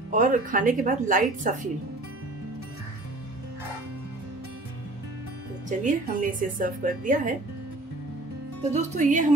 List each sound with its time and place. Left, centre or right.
0.1 s a woman's voice: centre
5.7 s a woman's voice: centre
8.7 s a woman's voice: centre